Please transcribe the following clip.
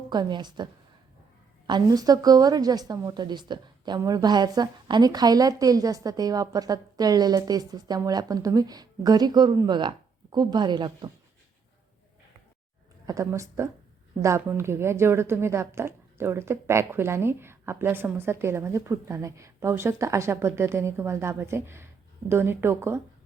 कमी असतं आणि नुसतं कवरच जास्त मोठं दिसतं, त्यामुळे बाहेरचं आणि खायला तेल जास्त ते वापरतात, तळलेलं तेच तेच. त्यामुळे आपण तुम्ही घरी करून बघा, खूप भारी लागतो. आता मस्त दाबून घेऊया. जेवढं तुम्ही दाबताल तेवढं ते पॅक होईल आणि आपला समोसा तेलामध्ये फुटणार नाही. पाहू शकता, अशा पद्धतीने तुम्हाला दाबायचे दोन्ही टोकं.